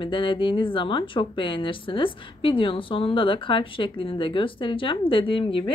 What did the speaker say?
Denediğiniz zaman çok beğenirsiniz. Videonun sonunda da kalp şeklini de göstereceğim. Dediğim gibi.